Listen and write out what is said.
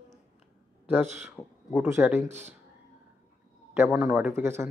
Just go to settings, tap on a notification.